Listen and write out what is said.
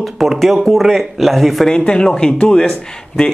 ¿Por qué ocurre las diferentes longitudes de